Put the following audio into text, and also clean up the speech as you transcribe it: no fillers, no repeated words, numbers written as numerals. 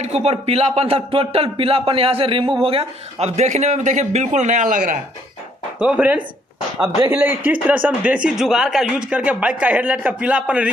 के ऊपर पीलापन था, टोटल पीलापन यहाँ से रिमूव हो गया। अब देखने में देखिए बिल्कुल नया लग रहा है। तो फ्रेंड्स अब देख लीजिए किस तरह से हम देसी जुगाड़ का यूज करके बाइक का हेडलाइट का पीलापन।